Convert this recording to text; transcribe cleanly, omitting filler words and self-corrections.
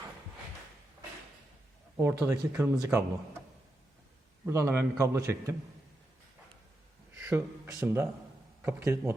Ortadaki kırmızı kablo. Buradan da ben bir kablo çektim. Şu kısımda kapı kilit motoru.